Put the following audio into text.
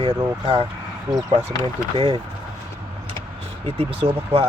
rogā vūpasamentu te. Itipi so bhagavā